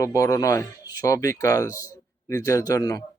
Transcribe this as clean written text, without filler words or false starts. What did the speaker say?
বড় নয়, সবই কাজ নিজের জন্য।